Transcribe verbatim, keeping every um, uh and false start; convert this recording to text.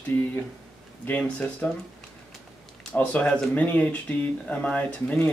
D game system. Also has a mini H D M I to mini